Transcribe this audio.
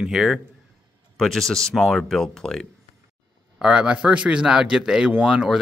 Here, but just a smaller build plate. All right, my first reason I would get the A1 or the